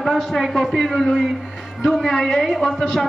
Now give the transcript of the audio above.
Albaștră ai copilului dumneaei, o să-și.